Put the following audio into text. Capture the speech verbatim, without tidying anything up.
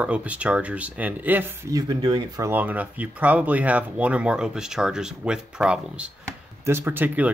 Opus chargers, and if you've been doing it for long enough, you probably have one or more Opus chargers with problems. This particular